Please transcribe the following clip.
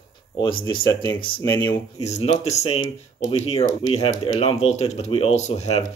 OSD settings menu is not the same. Over here we have the alarm voltage, but we also have